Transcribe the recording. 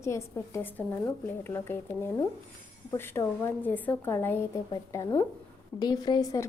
చేసి పెట్టేస్తున్నాను ప్లేట్లోకి అయితే నేను. ఇప్పుడు స్టవ్ ఆన్ చేసి ఒక కళాయి అయితే పెట్టాను. Deep fry.